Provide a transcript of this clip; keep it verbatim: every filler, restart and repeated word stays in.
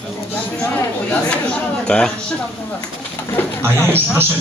Tak. A ja już proszę.